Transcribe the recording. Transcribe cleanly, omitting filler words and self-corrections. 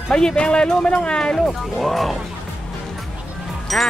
มาหยิบเองเลยลูกไม่ต้องอายลูก